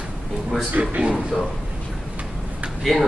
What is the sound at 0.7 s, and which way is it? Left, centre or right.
Speech, right.